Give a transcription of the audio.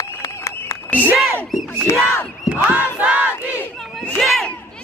Jin, jiyan, azadî! Jin.